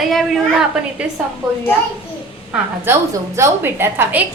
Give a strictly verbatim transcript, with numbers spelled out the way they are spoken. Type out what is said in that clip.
या व्हिडिओला आपण इथे संपवूया. हां हां, जाऊ जाऊ जाऊ बेटा, थांब एक.